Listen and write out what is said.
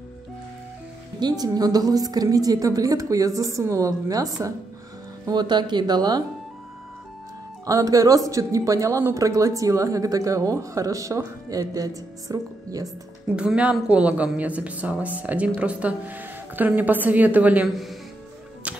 Прикиньте, мне удалось скормить ей таблетку, я засунула в мясо. Вот так ей дала. Она такая раз, что-то не поняла, но проглотила. Я такая, о, хорошо. И опять с рук ест. К двумя онкологам я записалась. Один просто, который мне посоветовали.